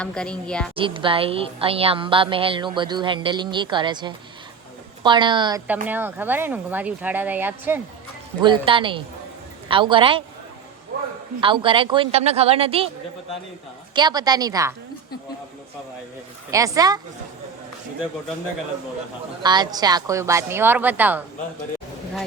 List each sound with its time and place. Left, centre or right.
0.0 s speech: centre
0.8 s a woman's voice: centre
11.3 s a woman's voice: centre
13.9 s a woman's voice: centre
16.5 s a woman's voice: centre
19.4 s a woman's voice: centre